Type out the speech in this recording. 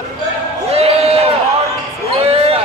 Yeah.